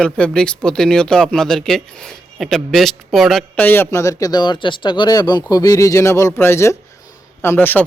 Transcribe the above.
Fabrics প্রতিনিয়ত আপনাদেরকে একটা বেস্ট প্রোডাক্টটাই আপনাদেরকে দেওয়ার চেষ্টা করে এবং খুবই রিজনেবল প্রাইজে আমরা সব।